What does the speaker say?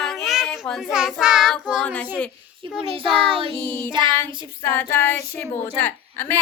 권세에서 구원하실 히브리서 2장 14절 15절. 아멘.